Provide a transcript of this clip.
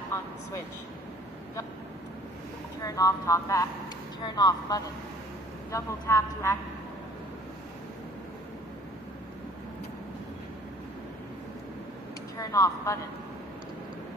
On switch. Turn off talkback. Turn off button. Double tap to act. Turn off button.